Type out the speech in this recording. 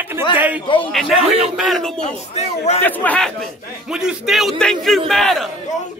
In the day, and now he don't matter no more. That's what happened. When you still think you matter.